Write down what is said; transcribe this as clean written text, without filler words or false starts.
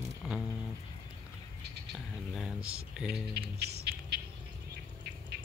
Up, and then is.